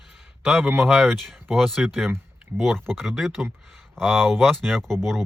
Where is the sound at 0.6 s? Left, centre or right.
Right.